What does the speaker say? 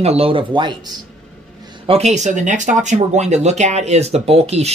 A load of wipes. Okay, so the next option we're going to look at is the bulky